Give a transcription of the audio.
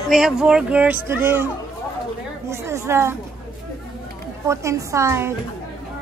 We have burgers today. This is the put inside.